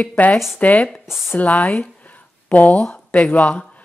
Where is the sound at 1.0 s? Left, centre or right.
Centre.